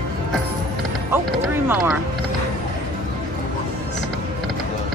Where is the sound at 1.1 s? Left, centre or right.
Centre.